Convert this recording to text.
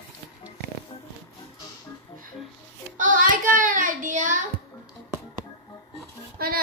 Oh, I got an idea.